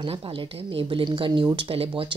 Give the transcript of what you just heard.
Palette है Maybelline का nudes, पहले बहुत।